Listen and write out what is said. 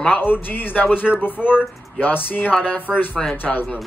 My OGs that was here before, y'all seen how that first franchise went.